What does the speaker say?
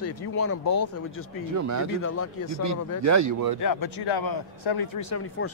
If you won them both, it would just be, you'd be the luckiest son of a bitch. Yeah, you would. Yeah, but you'd have a 73, 74.